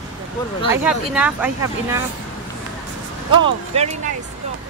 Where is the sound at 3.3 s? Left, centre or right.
Centre.